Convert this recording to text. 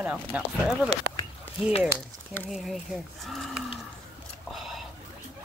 No, not forever, but here, here, here, here, here. Oh.